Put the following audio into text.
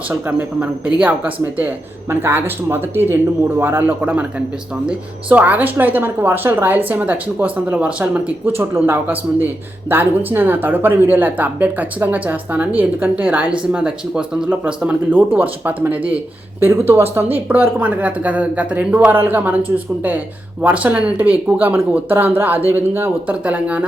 వర్షాలు క్రమేపీ మనకు పెరిగే అవకాశం అయితే మనకి ఆగస్టు మొదటి 2-3 వారాల్లో కూడా మనకు కనిపిస్తుంది. సో ఆగస్టులో అయితే మనకు వర్షాలు రాయలసీమ, దక్షిణ కోస్తాంధ్రలో వర్షాలు మనకి ఎక్కువ చోట్ల ఉండే అవకాశం ఉంది. దాని గురించి నేను తదుపరి వీడియోలో అయితే అప్డేట్ ఖచ్చితంగా చేస్తానండి. ఎందుకంటే రాయలసీమ, దక్షిణ కోస్తాంధ్రలో ప్రస్తుతం మనకి లోటు వర్షపాతం అనేది పెరుగుతూ వస్తుంది. ఇప్పటివరకు మనకి గత 2 వారాలుగా మనం చూసుకుంటే వర్షాలు అనేటివి ఎక్కువగా మనకి ఉత్తరాంధ్ర, అదేవిధంగా ఉత్తర తెలంగాణ,